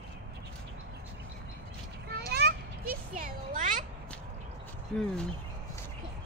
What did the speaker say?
Color this yellow one.